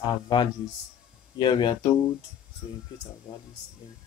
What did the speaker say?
Our values. Here we are told to input our values here.